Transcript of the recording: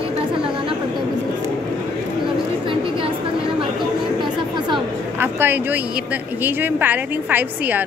पैसा लगाना पड़ता है बिजनेस में। फिर अभी भी 20 के आसपास मेरा मार्केट में पैसा फंसा हुआ है। आपका ये जो एम्पायर है, I think 5 CR।